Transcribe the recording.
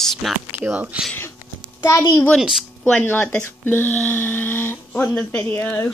Smack you all. Daddy once went like this on the video.